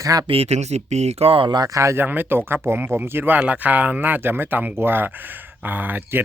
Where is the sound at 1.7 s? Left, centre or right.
Right.